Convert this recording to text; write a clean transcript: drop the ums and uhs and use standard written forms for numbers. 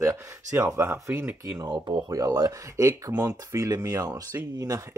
Ja siellä on vähän Finnkinoa pohjalla ja Egmont-filmiä on siinä.